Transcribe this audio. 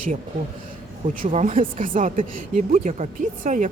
Чеку, хочу вам сказати. Є будь-яка піца,